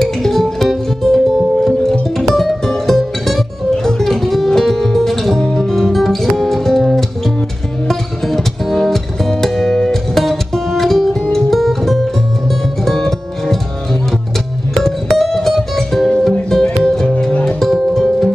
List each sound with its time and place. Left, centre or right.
0.0 s music: centre
7.9 s music: centre
14.7 s music: centre